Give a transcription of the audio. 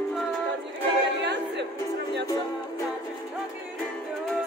Никакие итальянцы не сравнятся.